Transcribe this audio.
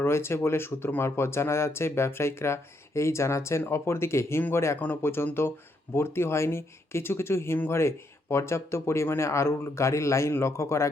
রয়েছে বলে সূত্র মারফত জানা যাচ্ছে, ব্যবসায়িকরা এই জানাচ্ছেন। অপরদিকে হিমঘরে এখনও পর্যন্ত ভর্তি হয়নি। কিছু কিছু হিমঘরে পর্যাপ্ত পরিমাণে আলুর গাড়ির লাইন লক্ষ্য করা।